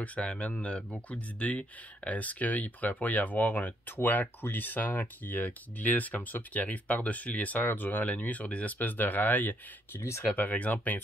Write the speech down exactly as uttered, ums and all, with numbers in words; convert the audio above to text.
Que ça amène beaucoup d'idées. Est-ce qu'il pourrait pas y avoir un toit coulissant qui, euh, qui glisse comme ça puis qui arrive par-dessus les serres durant la nuit sur des espèces de rails qui lui serait par exemple peinturé?